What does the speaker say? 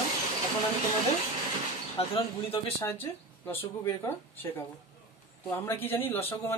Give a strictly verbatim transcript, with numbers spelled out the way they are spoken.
এখন আমি তোমাদের সাধারণ গুণিতকের সাহায্যে লসাগু বের করা শেখাবো। তো আমরা কি জানি লসাগু মানে?